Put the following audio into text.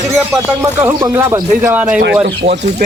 પતંગમાં કહું બંગલા બંધાઈ જવાના એવું. 5 રૂપિયા.